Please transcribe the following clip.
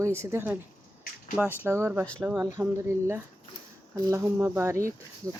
হয়েছে দেখলেন বাসলাউ আর বাসলাউ, আলহামদুলিল্লাহ, আল্লাহুম্মা বারিক।